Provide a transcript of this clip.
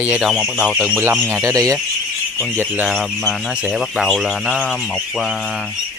Giai đoạn mà bắt đầu từ 15 ngày trở đi á, con vịt là mà nó sẽ bắt đầu là nó mọc.